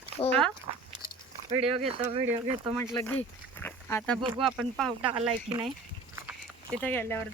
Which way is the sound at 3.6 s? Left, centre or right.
Centre.